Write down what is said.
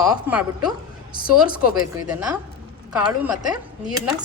Of ಮಾಡಿಬಿಟ್ಟು ಸೋರಿಸ್ಕೋಬೇಕು ಇದನ್ನು, ಕಾಳು ಮತ್ತು ನೀರನ್ನ.